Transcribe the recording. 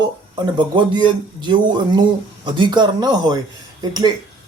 અને ભગવદીય જેવું એમનું અધિકાર ન હોય એટલે.